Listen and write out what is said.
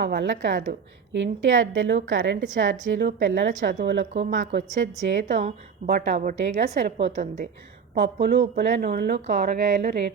వల్ల కాదు. ఇంటి అద్దెలు, కరెంటు ఛార్జీలు, పిల్లల చదువులకు మాకొచ్చే జీతం బొటాబొటీగా సరిపోతుంది. పప్పులు, ఉప్పులు, నూనెలు, కూరగాయలు రేట్లు.